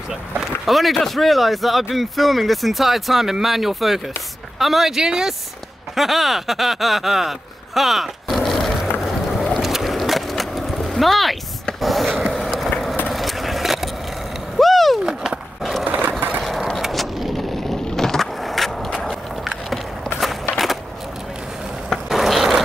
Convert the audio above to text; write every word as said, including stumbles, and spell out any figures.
I've only just realised that I've been filming this entire time in manual focus. Am I a genius? Ha ha ha ha ha! Nice! Woo!